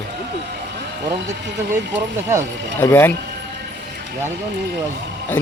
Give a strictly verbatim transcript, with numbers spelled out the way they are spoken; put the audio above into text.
পরব দেখতে তো ওই পরব দেখা হচ্ছে তো। আর ব্যান? গানকেও নিয়ে যাওয়া।